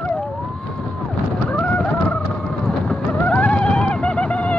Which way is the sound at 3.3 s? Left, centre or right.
Left.